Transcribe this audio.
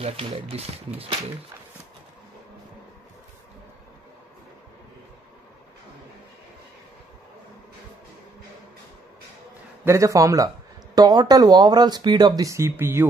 Let me write this in this place. There is a formula. Total overall speed of the CPU.